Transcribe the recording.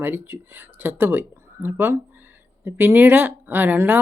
മരിച്ചു, ചത്തുപോയി. അപ്പം പിന്നീട് രണ്ടാം.